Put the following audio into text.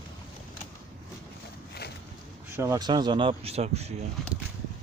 Kuşa baksanıza ne yapmışlar kuşu ya.